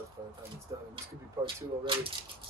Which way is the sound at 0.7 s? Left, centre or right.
Centre.